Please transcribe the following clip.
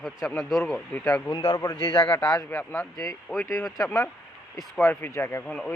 হচ্ছে আপনার দৈর্ঘ্য, দুইটা গুণ দেওয়ার পরে যে জায়গাটা আসবে আপনার, যে ওইটাই হচ্ছে আপনার স্কোয়ার ফিট জায়গা। এখন ওই।